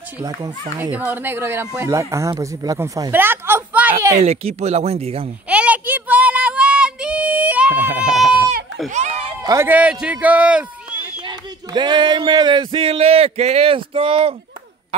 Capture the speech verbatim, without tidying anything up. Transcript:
Black on Fire. Es que mejor negro hubieran puesto. Black, ajá, pues sí, Black on Fire. Black on Fire. Ah, el equipo de la Wendy, digamos. El equipo de la Wendy. ¡Eh! Ok, chicos. Déjenme decirles que esto